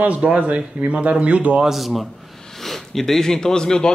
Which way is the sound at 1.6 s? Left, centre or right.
Centre.